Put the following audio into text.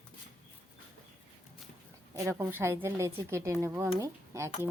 এরকম সাইজের লেচি কেটে নেব আমি একই।